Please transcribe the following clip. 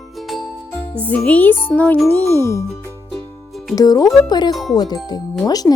Звісно, ні. Дорогу переходити можна.